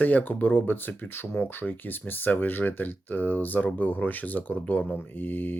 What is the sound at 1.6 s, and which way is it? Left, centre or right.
Speech, left.